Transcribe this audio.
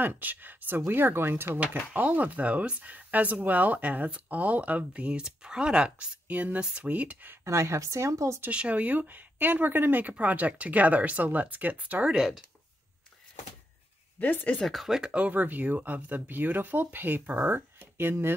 Bunch. So we are going to look at all of those as well as all of these products in the suite. And I have samples to show you, and we're going to make a project together. So let's get started. This is a quick overview of the beautiful paper in this